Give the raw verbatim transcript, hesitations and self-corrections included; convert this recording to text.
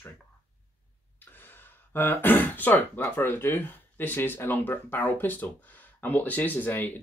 Uh, so, without further ado, this is a long barrel pistol. And what this is, is a